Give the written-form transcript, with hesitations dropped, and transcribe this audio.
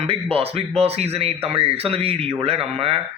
Bigg Boss season 8 Tamil. So அந்த வீடியோவில் நம்ம